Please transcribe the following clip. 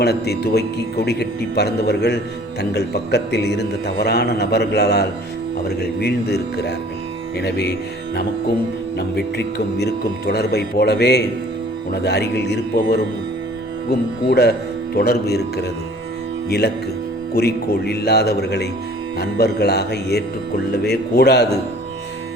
நிறுவனத்தை துவக்கி கொடிகட்டி பறந்தவர்கள் தங்கள் பக்கத்தில் இருந்த தவறான நபர்களால் அவர்கள் வீழ்ந்து இருக்கிறார்கள். எனவே நமக்கும் நம் வெற்றிக்கும் இருக்கும் தொடர்பை போலவே உனது அருகில் இருப்பவரும் கூட தொடர்பு இருக்கிறது. இலக்கு, குறிக்கோள் இல்லாதவர்களை நண்பர்களாக ஏற்றுக்கொள்ளவே கூடாது.